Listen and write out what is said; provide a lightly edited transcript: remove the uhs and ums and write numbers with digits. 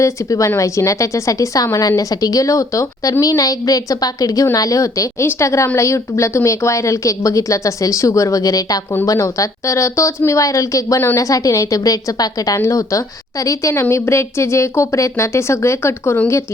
Recipe बनवायची ना, त्याच्यासाठी सामान आणण्यासाठी गेलो होतो. तर मी ना एक ब्रेडचं पाकिट घेऊन आले होते. इंस्टाग्रामला, युट्यूबला तुम्ही एक व्हायरल केक बघितलाच असेल, शुगर वगैरे टाकून बनवतात. तर तोच मी व्हायरल केक बनवण्यासाठी नाही ते ब्रेडचं पॅकेट आणलं होतं. तरी ते ना मी ब्रेडचे जे कोपरे आहेत ना, ते सगळे कट करून घेतले.